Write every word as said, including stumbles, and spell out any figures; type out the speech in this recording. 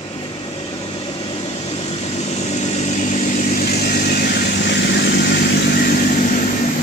(no speech)